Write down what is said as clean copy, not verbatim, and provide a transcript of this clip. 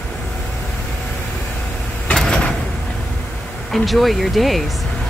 Enjoy your days.